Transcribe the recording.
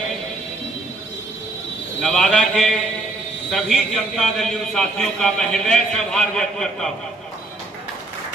नवादा के सभी जनता दल साथियों का मैं हृदय से आभार व्यक्त करता हूं।